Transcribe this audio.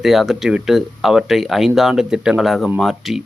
அகற்றிவிட்டு அவற்றை ஐந்தாண்டு திட்டங்களாக மாற்றி.